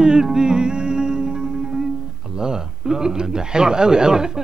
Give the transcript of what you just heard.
قلبي. الله، ده حلو قوي قوي.